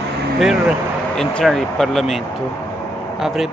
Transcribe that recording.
Per entrare in Parlamento avrebbe